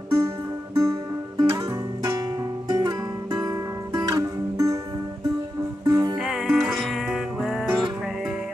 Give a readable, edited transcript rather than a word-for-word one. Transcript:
And we'll pray.